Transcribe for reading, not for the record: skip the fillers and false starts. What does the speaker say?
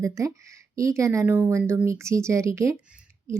ಈಗ ನಾನು ಒಂದು ಮಿಕ್ಸಿ ಜಾರಿಗೆ.